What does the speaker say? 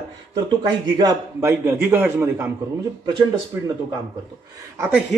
तर तो काही गिगाहर्ट्झमध्ये काम करतो, म्हणजे प्रचंड स्पीडनं तो काम करतो. आता हे.